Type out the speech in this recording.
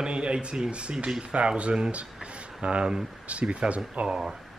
2018 CB1000, CB1000R.